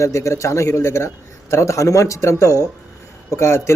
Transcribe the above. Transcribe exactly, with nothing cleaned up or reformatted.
దగ్గర, చాలా హీరోల దగ్గర. తర్వాత హనుమాన్ చిత్రంతో ఒక తెలుగు.